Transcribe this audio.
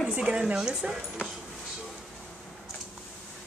Is he gonna notice it?